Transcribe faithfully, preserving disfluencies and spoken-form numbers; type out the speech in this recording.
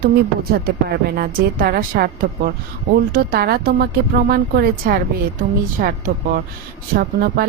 তুমি বোঝাতে পারবে না যে তারা স্বার্থপর, উল্টো তারা তোমাকে প্রমাণ করে ছাড়বে তুমি স্বার্থপর। স্বপ্নপাল।